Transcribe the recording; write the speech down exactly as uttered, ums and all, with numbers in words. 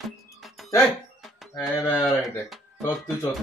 ஏய், வேற கிட்ட சொத்து சொத்து.